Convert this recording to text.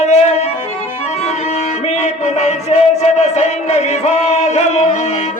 మీకు నైశేషద సైన్య విభాగము.